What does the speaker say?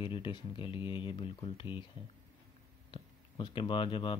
Irritation के लिए ये बिल्कुल ठीक है। तो उसके बाद जब आप